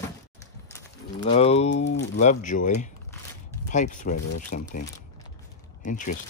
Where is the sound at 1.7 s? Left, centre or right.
Left.